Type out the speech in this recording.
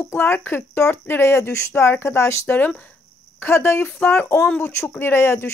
Çubuklar 44 liraya düştü arkadaşlarım. Kadayıflar 10,5 liraya düştü.